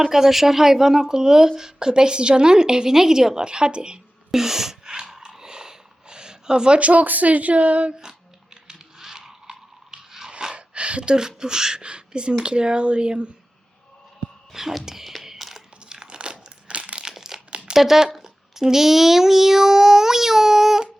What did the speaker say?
Arkadaşlar, hayvan okulu köpek sıcağının evine gidiyorlar. Hadi. Hava çok sıcak. Dur, bizimkileri alayım. Hadi. Dada.